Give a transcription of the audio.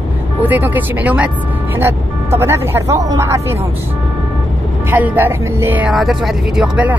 وزيدون كاين شي معلومات حنا طبنا في الحرفة وما عارفينهمش. بحال البارح ملي راه درت واحد الفيديو قبل.